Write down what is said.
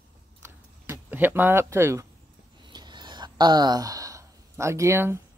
Hit mine up too. Again,